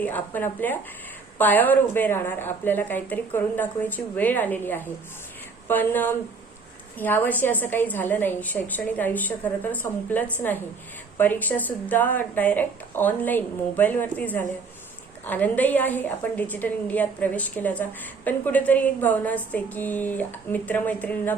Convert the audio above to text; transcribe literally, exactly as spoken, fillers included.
आपण आपल्या पायावर उभे राहणार, आपल्याला काहीतरी करून दाखवायची वेळ आलेली आहे. पण ह्यावर्षी असं काही झालं नाही. शैक्षणिक आयुष्य खरं तर संपलंच नाही. परीक्षासुद्धा डायरेक्ट ऑनलाईन मोबाईलवरती झाल्या. आनंदही आहे आपण डिजिटल इंडियात प्रवेश केल्याचा, पण कुठेतरी एक भावना असते की मित्रमैत्रिणींना.